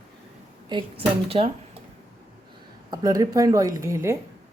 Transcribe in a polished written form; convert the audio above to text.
एक चमचा आपलं रिफाईंड ऑइल घ्यायले.